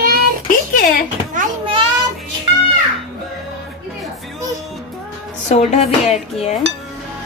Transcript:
ठीक है, सोडा भी ऐड किया है।